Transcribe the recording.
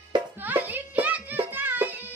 गोली के जुदाई।